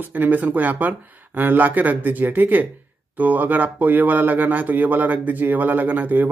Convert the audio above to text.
उस एनिमेशन को यहाँ पर ला के रख दीजिए, ठीक है। तो अगर आपको ये वाला लगाना है तो ये वाला रख दीजिए, ये वाला लगाना है तो ये।